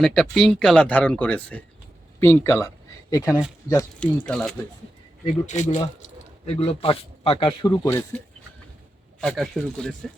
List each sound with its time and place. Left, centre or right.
0.0 s speech: centre
5.5 s speech: left
7.9 s speech: centre
9.2 s speech: centre